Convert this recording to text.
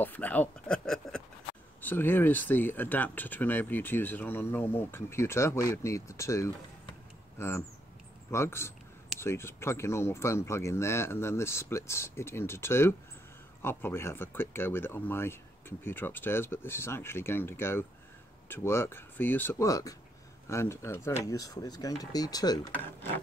Off now. So here is the adapter to enable you to use it on a normal computer where you'd need the two plugs. So you just plug your normal phone plug in there, and then this splits it into two. I'll probably have a quick go with it on my computer upstairs, but this is actually going to go to work for use at work, and very useful it's going to be too.